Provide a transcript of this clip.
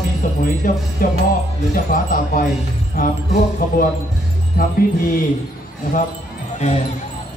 มีสมุยเจ้าพ่อหรือเจ้าฟ้าตาไฟนะครับร่วมขบวนทำพิธีนะครับ